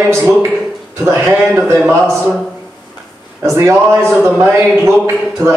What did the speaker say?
Look to the hand of their master, as the eyes of the maid look to the